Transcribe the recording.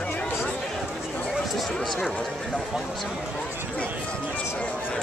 Sister was here, wasn't it? California somewhere.